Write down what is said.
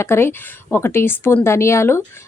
1 tea spoon ధనియాలు.